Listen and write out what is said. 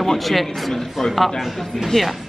Watch it up here.